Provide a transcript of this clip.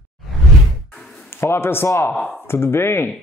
Olá pessoal, tudo bem?